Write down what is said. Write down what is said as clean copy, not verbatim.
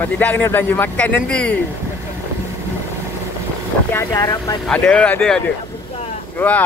Kalau tidak kena belanja makan nanti. Tapi ada harapan. Ada. Wah.